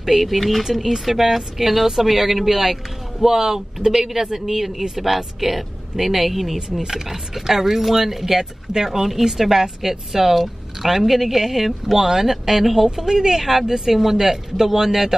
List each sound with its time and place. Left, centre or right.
0.0 s speech: centre
0.7 s speech: centre
3.3 s a man's voice: right